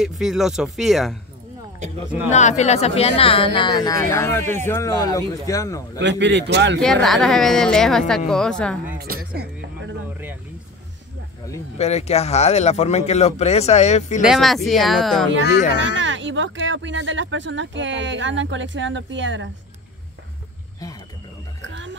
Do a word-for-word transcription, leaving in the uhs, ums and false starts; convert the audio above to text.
Filosofía. No, filosofía nada, nada, nada. Llama la atención lo, lo cristiano. Lo espiritual. Qué raro se ve de lejos esta cosa. Pero es que ajá, de la forma en que lo expresa es filosofía, Demasiado. No teología. Nana, ¿y vos qué opinas de las personas que andan coleccionando piedras?